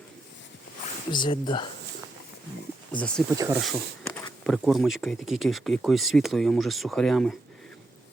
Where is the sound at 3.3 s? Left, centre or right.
Centre.